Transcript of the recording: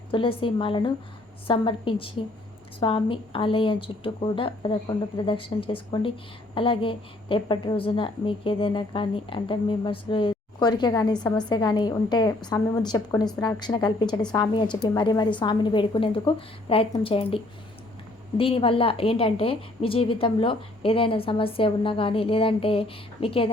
తులసి మాలను సమర్పించి స్వామి ఆలయం చుట్టూ కూడా 11 ప్రదక్షిణలు చేసుకోండి. అలాగే రేపటి రోజున మీకు ఏదైనా కానీ అంటే మీ మనసులో కోరిక కానీ సమస్య కానీ ఉంటే స్వామి ముందు చెప్పుకొని రక్షణ కల్పించండి స్వామి అని చెప్పి మరీ మరీ స్వామిని వేడుకునేందుకు ప్రయత్నం చేయండి. దీనివల్ల ఏంటంటే మీ జీవితంలో ఏదైనా సమస్య ఉన్నా కానీ లేదంటే మీకు ఏదైనా.